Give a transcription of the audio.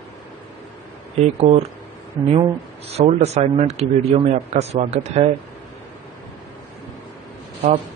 एक और new sold assignment की वीडियो में आपका स्वागत है। आप।